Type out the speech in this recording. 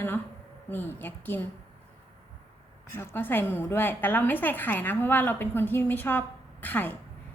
เนาะนี่อยากกิน แล้วก็ใส่หมูด้วย แต่เราไม่ใส่ไข่นะ เพราะว่าเราเป็นคนที่ไม่ชอบไข่